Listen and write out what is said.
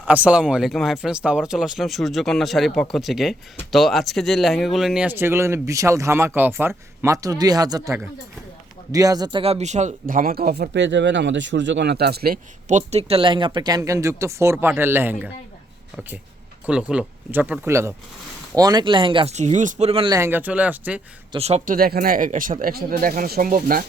আসসালামু আলাইকুম, hi friends, তো আবার চলে আসলাম সূর্যকন্যা শাড়ির পক্ষ থেকে। তো আজকে যে লেহেঙ্গাগুলো নিয়ে আসছে এগুলো কিন্তু বিশাল ধামাকা অফার, মাত্র 2000 টাকা। 2000 টাকা বিশাল ধামাকা অফার পেয়ে যাবেন আমাদের সূর্যকন্যাতে আসলে। প্রত্যেকটা লেহেঙ্গা আপনার can can যুক্ত 4 পার্টের লেহেঙ্গা। ওকে, খুলো খুলো, ঝটপট খুলে দাও। অনেক লেহেঙ্গা আসছে, হিউজ পরিমাণ লেহেঙ্গা চলে আসছে। তো সব তো দেখানো একসাথে দেখানো সম্ভব না।